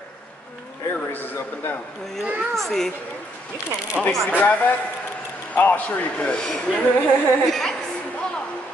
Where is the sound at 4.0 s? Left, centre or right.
Centre.